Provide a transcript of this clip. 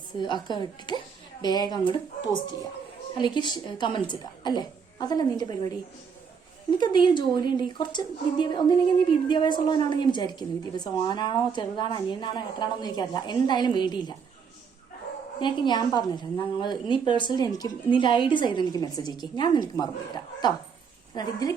ഒക്കെ ഇട്ടിട്ട് വേഗം അങ്ങോട്ട് പോസ്റ്റ് ചെയ്യുക, അല്ലെങ്കിൽ കമൻറ്റ്സ് ഇടുക, അല്ലേ? അതല്ല നിന്റെ പരിപാടി. നിനക്ക് എന്തെങ്കിലും ജോലി ഉണ്ടെങ്കിൽ കുറച്ച് വിദ്യാഭ്യാസം, ഒന്നില്ലെങ്കിൽ നീ വിദ്യാഭ്യാസമുള്ളവനാണ് ഞാൻ വിചാരിക്കുന്നത്. വിദ്യാഭ്യാസവാനാണോ ചെറുതാണോ അനിയനാണോ ഏട്ടനാണോ എന്ന് എനിക്കറിയില്ല. എന്തായാലും വേണ്ടിയില്ല. നിനക്ക് ഞാൻ പറഞ്ഞുതരാം. ഞങ്ങൾ നീ പേഴ്സണലി എനിക്ക് നിന്റെ ID സഹിതം എനിക്ക് മെസ്സേജ് അയക്ക്, ഞാൻ നിനക്ക് മറുപടി തരാം കേട്ടോ. അല്ലാതെ ഇതിൽ.